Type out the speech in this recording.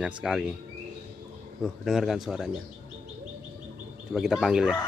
Banyak sekali. Tuh, dengarkan suaranya. Coba kita panggil ya.